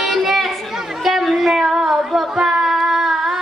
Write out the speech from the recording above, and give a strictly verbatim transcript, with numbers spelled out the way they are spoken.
কেমনে হব পার?